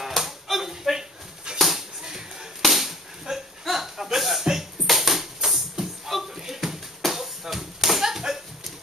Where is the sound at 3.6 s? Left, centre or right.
Centre.